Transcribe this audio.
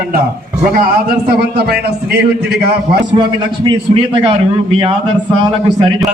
ఒక ఆదర్శవంతమైన స్నేహితుడిగా స్వామి లక్ష్మీ సునీత గారు మీ ఆదర్శాలకు సరి.